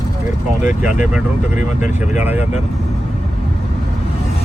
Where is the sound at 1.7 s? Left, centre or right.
Left.